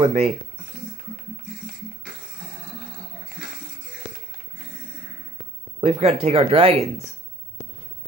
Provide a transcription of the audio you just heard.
With me. We've got to take our dragons.